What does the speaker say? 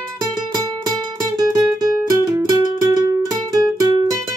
(no speech)